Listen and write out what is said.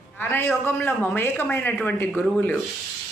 ధ్యానయోగంలో మమేకమైనటువంటి గురువులు.